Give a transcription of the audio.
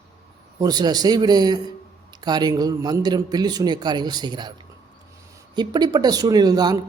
ஒரு சில செய்வினை காரியங்கள், மந்திரம், பில்லி சூனிய காரியங்கள் செய்கிறார்கள். இப்படிப்பட்ட சூழ்நிலையில்தான்.